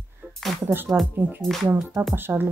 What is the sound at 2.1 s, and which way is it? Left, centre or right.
Speech, right.